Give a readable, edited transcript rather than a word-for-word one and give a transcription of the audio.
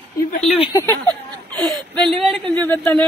ఈ పెళ్లి వేడుకలు చూపిస్తాను.